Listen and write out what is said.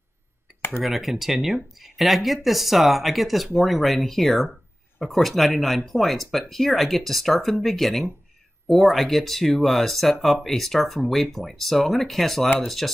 We're going to continue. And I get this warning right in here. Of course, 99 points, but here I get to start from the beginning, or I get to set up a start from waypoint. So I'm going to cancel out of this just